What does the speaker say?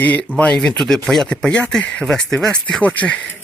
І має він туди паяти-паяти, вести-вести хоче.